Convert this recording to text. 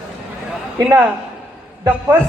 ಇನ್ನ the first.